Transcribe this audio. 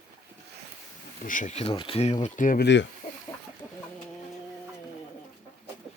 Bu şekil ortaya yumurtlayabiliyor.